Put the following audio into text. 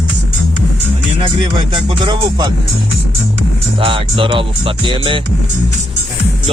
No nie nagrywaj tak, bo do rowu wpadniesz. Tak, do rowu wpadniemy.